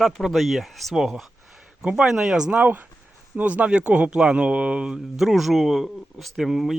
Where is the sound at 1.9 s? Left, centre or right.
Centre.